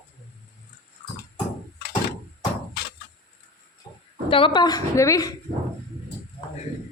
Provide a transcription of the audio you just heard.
ತಗೋಪ್ಪ Ravi.